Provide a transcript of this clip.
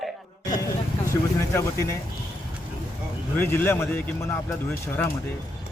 शिवसेनेच्या वतीने धुळे जिल्ह्यामध्ये किंवा आपल्या धुळे शहरामध्ये.